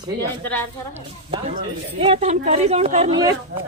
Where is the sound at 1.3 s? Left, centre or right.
Right.